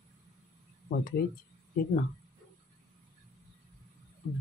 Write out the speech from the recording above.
Вот видите, видно?